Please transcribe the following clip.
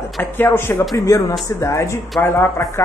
A Carol chega primeiro na cidade, vai lá pra